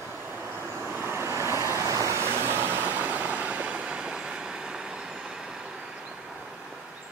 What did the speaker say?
(no speech)